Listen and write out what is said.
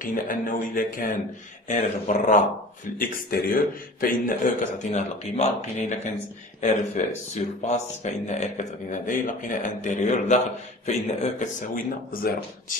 لقينا انه الا كان R برا في ال extérieur فان E كتعطينا هاد القيمة. لقينا الا كانت R في ال surface فان R كتعطينا هذا. لقينا intérieur داخل فان E كتساوي لنا zéro.